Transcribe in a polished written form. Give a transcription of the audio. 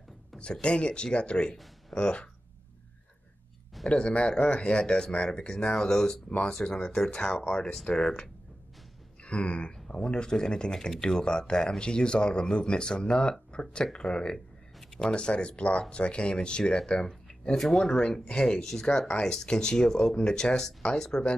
So dang it, she got 3. Ugh. It doesn't matter. Yeah, it does matter because now those monsters on the third tile are disturbed. I wonder if there's anything I can do about that. I mean, she used all of her movement, so not particularly. Line of sight is blocked, so I can't even shoot at them. And if you're wondering, hey, she's got ice. Can she have opened a chest? Ice prevents